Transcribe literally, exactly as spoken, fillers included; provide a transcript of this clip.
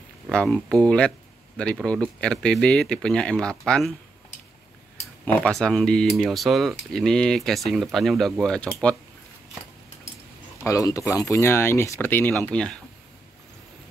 Lampu L E D dari produk R T D tipenya M delapan. Mau pasang di Mio Soul. Ini casing depannya udah gua copot. Kalau untuk lampunya ini seperti ini lampunya.